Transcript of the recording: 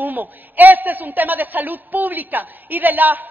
Humo. Este es un tema de salud pública y de la